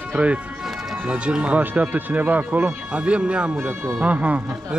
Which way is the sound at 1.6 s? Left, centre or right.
Right.